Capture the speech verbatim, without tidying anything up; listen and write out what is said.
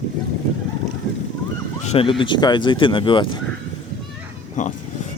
Ще люди чекають зайти на бювет. От.